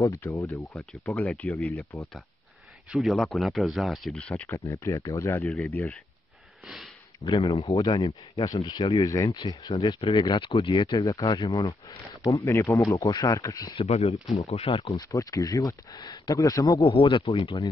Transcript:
Ko bi te ovdje uhvatio? Pogledaj ti ovih ljepota. I svugdje je lako napraviti zasjedu, sačekat neprijatelja, odradiš ga i bježi. Vremenom hodanjem, ja sam doselio iz Zenice, 71. Gradsko dijete, da kažem, ono, meni je pomoglo košarka, što sam se bavio puno košarkom, sportski život, tako da sam mogao hodat po ovim planinama.